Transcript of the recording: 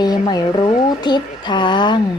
ไม่รู้ทิศทาง